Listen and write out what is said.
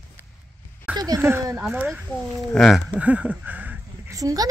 쪽에는 안 얼었고 예. 중간에.